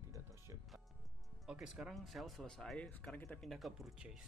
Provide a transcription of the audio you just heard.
Tidak tercipta. Oke, sekarang sales selesai. Sekarang kita pindah ke purchase.